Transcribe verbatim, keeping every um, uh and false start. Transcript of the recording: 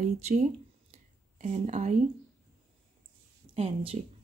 J, N I, N J.